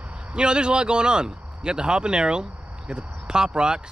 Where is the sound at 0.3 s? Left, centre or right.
Right.